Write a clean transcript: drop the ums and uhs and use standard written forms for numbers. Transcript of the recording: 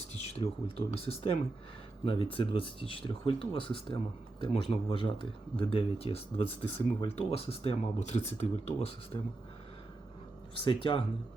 24 вольтові системи. Навіть це 24 вольтова система, де можна вважати D9S 27 вольтова система або 30 вольтова система. Все тягне.